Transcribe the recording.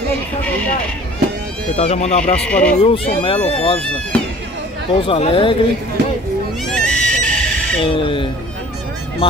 Então já manda um abraço para o Wilson Melo Rosa, Pouso Alegre.